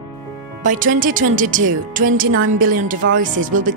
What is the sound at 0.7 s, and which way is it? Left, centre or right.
Speech, right.